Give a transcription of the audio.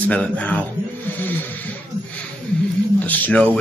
Smell it now. The snow.